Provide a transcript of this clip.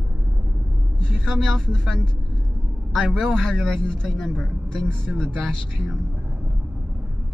If you cut me off in the front, I will have your license plate number, thanks to the dash cam.